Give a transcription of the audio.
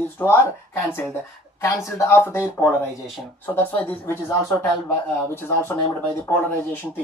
These two are cancelled off their polarization. So that's why this, which is also named by the polarization theory.